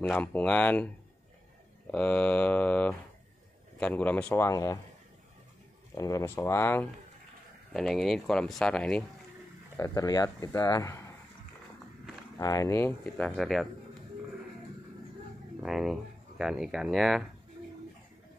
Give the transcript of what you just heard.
Penampungan ikan gurame soang ya, ikan gurame soang. Dan yang ini kolam besar. Nah ini terlihat kita, nah ini kita lihat, nah ini ikan-ikannya.